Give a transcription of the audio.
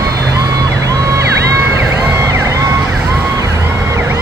(no speech)